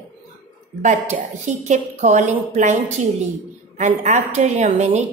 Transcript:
But he kept calling plaintively, and after a minute.